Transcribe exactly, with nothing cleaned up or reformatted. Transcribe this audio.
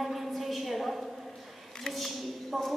Najwięcej sierot, dzieci.